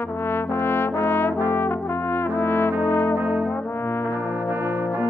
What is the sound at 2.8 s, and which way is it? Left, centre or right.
Brass instrument, left.